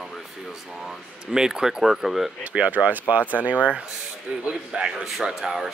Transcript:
But it feels long. Made quick work of it. We got dry spots anywhere? Dude, look at the back of the strut tower.